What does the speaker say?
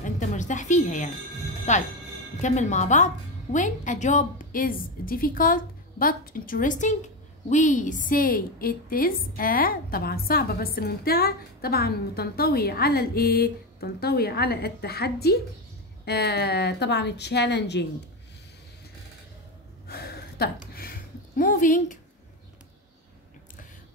انت مرتاح فيها يعني. طيب، نكمل مع بعض. When a job is difficult but interesting, we say it is a، طبعا صعبة بس ممتعة، طبعا تنطوي على الايه؟ تنطوي على التحدي، طبعا challenging. طيب، moving.